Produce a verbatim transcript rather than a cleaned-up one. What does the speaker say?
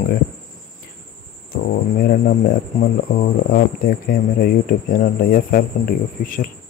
तो मेरा नाम है अकमल और आप देख रहे हैं मेरा यूट्यूब चैनल या फैल्कनरी ऑफिशियल।